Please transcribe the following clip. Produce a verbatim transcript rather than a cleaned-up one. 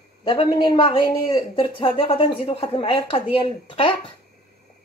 دابا منين mariner درت هذه، غادا نزيد واحد المعلقة ديال الدقيق.